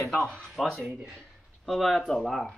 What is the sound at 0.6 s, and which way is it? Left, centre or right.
Speech, centre.